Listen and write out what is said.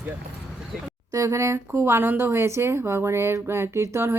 তো এখানে খুব আনন্দ হয়েছে, ভগবানের কীর্তন।